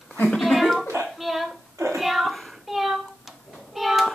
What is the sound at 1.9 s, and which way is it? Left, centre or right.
Child singing, centre.